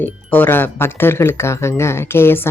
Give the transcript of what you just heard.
போகிற பக்தர்களுக்காகங்க KSR.